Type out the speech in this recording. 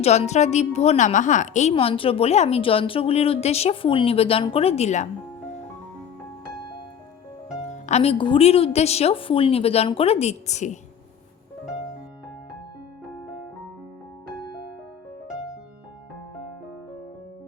যন্ত্রাদিভ্য নামাহা এই মন্ত্র বলে আমি যন্ত্রগুলির উদ্দেশ্যে ফুল নিবেদন করে দিলাম। আমি ঘুড়ির উদ্দেশ্যেও ফুল নিবেদন করে দিচ্ছি।